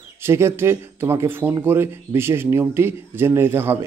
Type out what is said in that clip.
সেক্ষেত্রে তোমাকে ফোন করে বিশেষ নিয়মটি জেনে নিতে হবে।